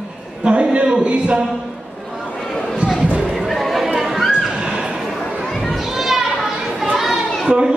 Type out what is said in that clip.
Taʻahine Luisa. Ko e